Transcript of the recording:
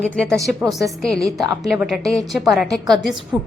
सांगितले तशी प्रोसेस केली तर आपले बटाट्याचे पराठे कधीच फुटत.